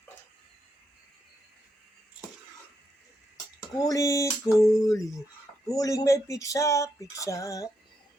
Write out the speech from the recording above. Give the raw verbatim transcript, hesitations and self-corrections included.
Kuli, kuli, kuling may piksa, piksa.